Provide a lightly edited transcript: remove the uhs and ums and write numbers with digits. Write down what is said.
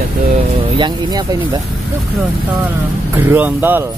Tuh, yang ini apa ini, Mbak? Itu grontol. Grontol.